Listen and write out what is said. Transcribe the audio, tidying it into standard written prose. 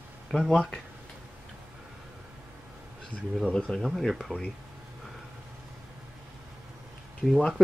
Go ahead, walk. She's giving me that look like, I'm not your pony. Can you walk?